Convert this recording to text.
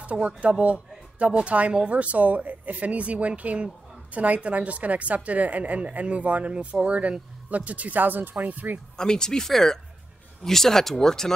To work double time over. So if an easy win came tonight, then I'm just going to accept it and move on and move forward and look to 2023. I mean, to be fair, you still had to work tonight.